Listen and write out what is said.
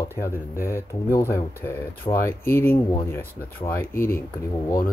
해야 되는데 동명사 형태 try eating one이라 했습니다. Try eating 그리고 one은.